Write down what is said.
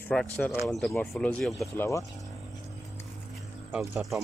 Structure and the morphology of the flower of the.